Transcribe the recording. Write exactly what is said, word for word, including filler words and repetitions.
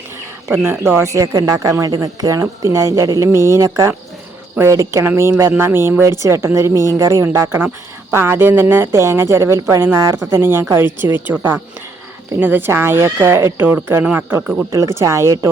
അപ്പം ഒന്ന് ദോശയൊക്കെ ഉണ്ടാക്കാൻ വേണ്ടി നിൽക്കുകയാണ്. പിന്നെ അതിന്റെ ഇടയിൽ മീനൊക്കെ മേടിക്കണം. മീൻ വന്നാൽ മീൻ മേടിച്ച് പെട്ടെന്നൊരു മീൻ കറി ഉണ്ടാക്കണം. അപ്പോൾ ആദ്യം തന്നെ തേങ്ങ ചിരവൽ പണി നേരത്തെ തന്നെ ഞാൻ കഴിച്ചു വെച്ചു കേട്ടോ. പിന്നെ അത് ചായയൊക്കെ ഇട്ട് കൊടുക്കുകയാണ് മക്കൾക്ക്, കുട്ടികൾക്ക് ചായ ഇട്ട്.